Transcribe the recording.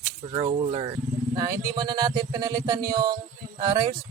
roller. Na hindi muna natin pinalitan yung rear.